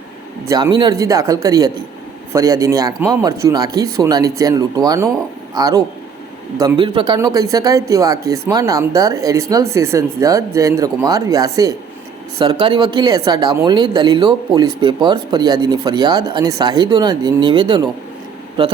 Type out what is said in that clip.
જામીન અરજી દાખલ કરી હતી. ફરિયાદીની આંખમાં મરચું નાખી સોનાની ચેન લૂંટવાનો આરોપ ગંભીર પ્રકારનો કહી શકાય તેવા આ કેસમાં નામદાર એડિશનલ સેશન્સ જજ જયેન્દ્રકુમાર વ્યાસે સરકારી વકીલ એસઆર ડામોરની દલીલો, પોલીસ પેપર્સ, ફરિયાદીની ફરિયાદ અને શાહિદોના નિવેદનો. પ્રથમ.